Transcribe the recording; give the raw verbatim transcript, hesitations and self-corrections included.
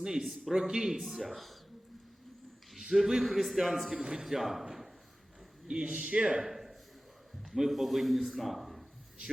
Прокинься, живи християнським життям. І ще ми повинні знати, що